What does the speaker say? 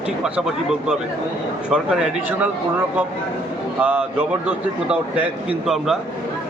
ঠিক পাশাপাশি বলতে হবে, সরকার অ্যাডিশনাল কোনো রকম জবরদস্তি কোথাও ট্যাক্স কিন্তু আমরা।